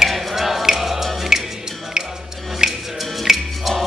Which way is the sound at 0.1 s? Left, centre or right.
Centre.